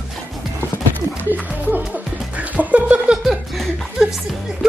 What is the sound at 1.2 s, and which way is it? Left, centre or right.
Music, right.